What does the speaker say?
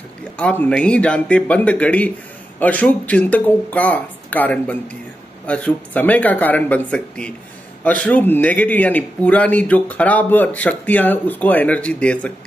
आप नहीं जानते, बंद घड़ी अशुभ चिंतकों का कारण बनती है, अशुभ समय का कारण बन सकती है, अशुभ नेगेटिव यानी पुरानी जो खराब शक्तियां हैं उसको एनर्जी दे सकती।